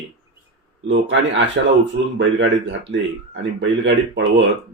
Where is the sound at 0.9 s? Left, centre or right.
Right.